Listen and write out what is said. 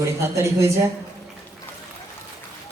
হাততালি হয়ে যাক।